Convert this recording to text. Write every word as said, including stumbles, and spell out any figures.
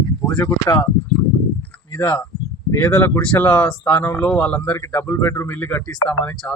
భోజగుట్ట మీద పేదల గుడిసెల స్థానంలో వాళ్ళందరికీ డబుల్ బెడ్రూమ్ ఇల్లు కట్టిస్తామని చాలా.